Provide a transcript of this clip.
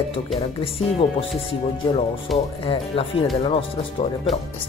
Detto che era aggressivo, possessivo, geloso e la fine della nostra storia però è